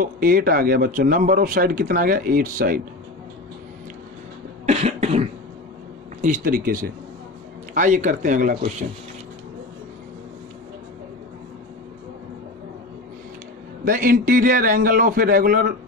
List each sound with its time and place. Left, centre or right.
0.0 s a man's voice: right
4.6 s cough: right
6.2 s a man's voice: right
13.8 s a man's voice: right